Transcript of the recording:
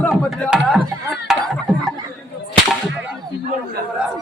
பத்தியா?